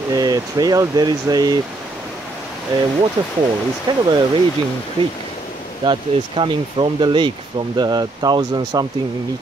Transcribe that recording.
Trail, there is a waterfall. It's kind of a raging creek that is coming from the lake, from the thousand something.